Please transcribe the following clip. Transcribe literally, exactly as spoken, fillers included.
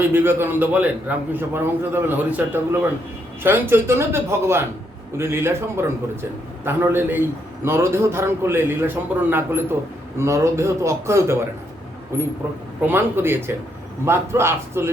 বিবেকানন্দ বলেন, রামকৃষ্ণ পরমহংসদেব বলেন, হরিচাঁদ ঠাকুর বলেন, স্বয়ং চৈতন্যদেব ভগবান উনি লীলা সম্বরণ করেছেন। তাহলে এই নরদেহ ধারণ করলে, লীলা সম্বরণ না করলে তো নরদেহ তো অক্ষয় হতে পারে না। উনি প্রমাণ করিয়েছেন মাত্র আটচল্লিশ।